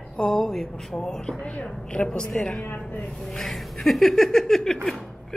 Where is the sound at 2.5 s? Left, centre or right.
Left.